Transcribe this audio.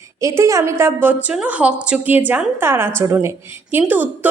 এতেই অমিতাভ বচ্চনও হকচকিয়ে যান তার আচরণে। কিন্তু উত্তর।